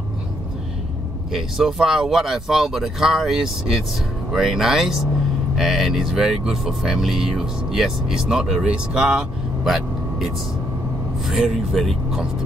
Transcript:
Okay, so far what I found about the car is it's very nice and it's very good for family use. Yes, it's not a race car, but it's very, very comfortable.